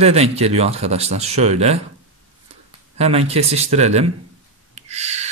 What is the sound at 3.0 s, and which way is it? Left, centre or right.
Speech, centre.